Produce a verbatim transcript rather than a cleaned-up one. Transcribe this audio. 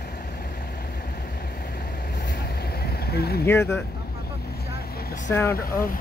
And you can hear the, the sound of